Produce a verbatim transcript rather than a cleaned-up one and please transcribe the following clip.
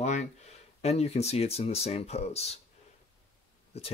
Line, and you can see it's in the same pose. The